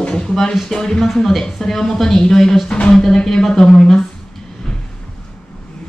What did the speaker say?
お配りしておりますので、それをもとにいろいろ質問いただければと思います。